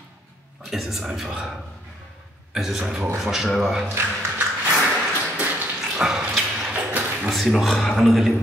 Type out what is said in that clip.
Es ist einfach unvorstellbar, was hier noch an Relikten.